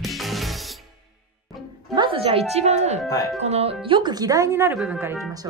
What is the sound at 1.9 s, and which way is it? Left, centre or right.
Speech, centre.